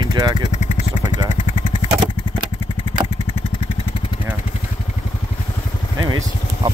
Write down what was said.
Jacket, stuff like that. Yeah. Anyways, I'll